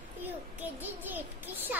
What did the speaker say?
UKG जेटकी.